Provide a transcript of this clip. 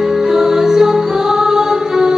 どうぞ。